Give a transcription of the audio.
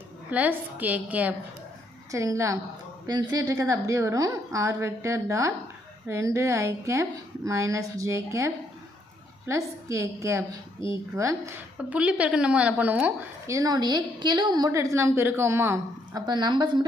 Plus k cap. சரிங்களா? இப்போ இந்த சைடு இருக்கிறது அப்படியே வரும். R vector dot ரெண்டு i cap minus j cap plus k cap equal. இப்போ புள்ளி பெருக்க நம்ம என்ன பண்ணுவோம்? இதனுடைய கெழுவு மட்டும் எடுத்து நம்ம பெருக்கோமா? அப்போ நம்பர்ஸ் மட்டும்.